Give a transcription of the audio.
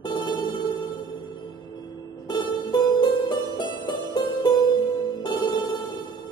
(no speech)